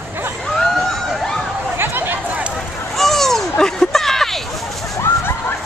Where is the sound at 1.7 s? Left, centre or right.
Right.